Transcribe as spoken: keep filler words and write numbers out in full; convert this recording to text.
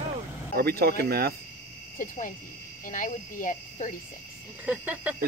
Are we talking math? To twenty, and I would be at thirty-six.